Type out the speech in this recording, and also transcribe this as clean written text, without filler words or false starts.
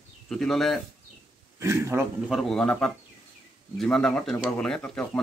জুতি ল'লে ধৰক জোখত গগনা পাত যিমান ডাঙৰ তেনেকুৱা হ'ব লাগে, তাতকৈ অকণমান।